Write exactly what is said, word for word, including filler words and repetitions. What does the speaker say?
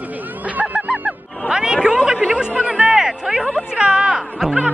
아니, 교복을 빌리고 싶었는데 저희 허벅지가 안 들어가.